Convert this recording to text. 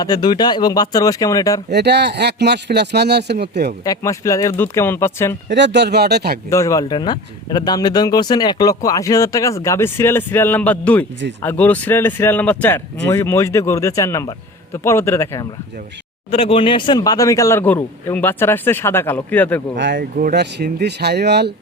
হাতে দুইটা। এবং বাচ্চার বয়স কেমন এটার? এটা 1 মাস প্লাস মাইনাসের মধ্যে হবে। 1 মাস প্লাস। এর দুধ কেমন পাচ্ছেন? এটা 10-12টায় থাকবে। 10-12 লিটার না? এটার দাম নির্ধারণ করছেন 1,80,000 টাকা। গাভীর সিরিয়ালে সিরিয়াল নাম্বার 2। জি। আর গরুর সিরিয়ালে সিরিয়াল নাম্বার 4। মহিষ দিয়ে গরু দিয়ে 4 নাম্বার। তো পরবর্তীতে দেখাই আমরা। জি, অবশ্যই। গরু নিয়ে আসছেন বাদামি কালার গরু এবং বাচ্চারা আসছে সাদা কালো, কি জাতের গরু? ভাই গোড়া সিন্ধি সাইওয়াল।